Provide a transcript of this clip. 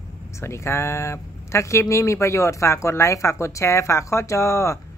สวัสดีครับ ถ้าคลิปนี้มีประโยชน์ฝากกดไลค์ฝากกดแชร์ฝากข้อจอ